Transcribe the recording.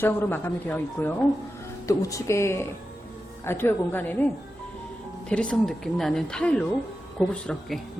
장으로 마감이 되어 있고요. 또 우측의 아트웨어 공간에는 대리석 느낌 나는 타일로 고급스럽게.